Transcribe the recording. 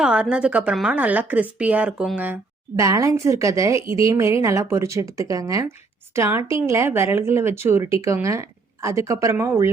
ஆறுனதுக்கப்புறமா நல்லா கிறிஸ்பியாக இருக்குங்க. பேலன்ஸ் இருக்கதை இதேமாரி நல்லா பொரிச்சு எடுத்துக்கோங்க. ஸ்டார்டிங்கில் விரல்களை வச்சு உருட்டிக்கோங்க. அதுக்கப்புறமா உள்ள.